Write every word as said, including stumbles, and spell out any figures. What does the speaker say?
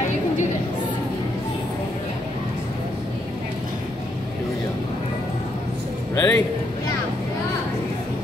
You can do this. Here we go. Ready? Yeah.